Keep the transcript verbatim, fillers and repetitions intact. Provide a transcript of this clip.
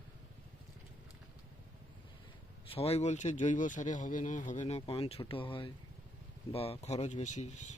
সবাই বলছে জৈব সারে হবে না, হবে না, পান ছোট হয় বা খরচ বেশি।